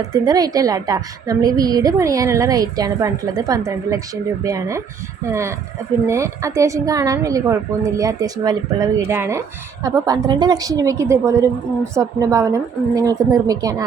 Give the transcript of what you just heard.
സ്ഥലത്തിന്റെ റേറ്റ് അല്ല കേട്ടോ, നമ്മൾ ഈ വീട് പണിയാനുള്ള റേറ്റാണ് പറഞ്ഞിട്ടുള്ളത്. 12 ലക്ഷം രൂപയാണ്. പിന്നെ അത്യാവശ്യം കാണാൻ വലിയ കുഴപ്പമൊന്നുമില്ല, അത്യാവശ്യം വലിപ്പമുള്ള വീടാണ്. അപ്പോൾ 12 ലക്ഷം രൂപയ്ക്ക് ഇതേപോലൊരു സ്വപ്ന ഭവനം നിങ്ങൾക്ക് നിർമ്മിക്കാൻ.